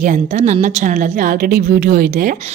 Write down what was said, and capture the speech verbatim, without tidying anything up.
ಅಂತ ನನ್ನ ಚಾನಲಲ್ಲಿ ಆಲ್ರೆಡಿ ವಿಡಿಯೋ ಇದೆ.